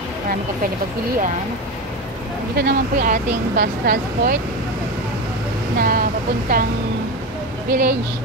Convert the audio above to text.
Marami kang pwede pagpilian. Dito naman po yung ating bus transport na papuntang village.